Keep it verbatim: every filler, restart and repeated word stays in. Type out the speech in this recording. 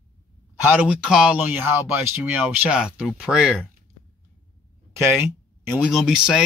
How do we call on Yahweh Shem Yahushua? Through prayer. Okay? And we're going to be saved.